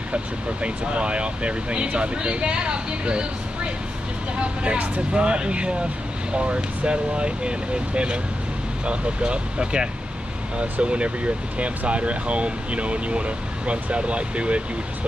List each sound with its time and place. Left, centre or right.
0.1 s speech: right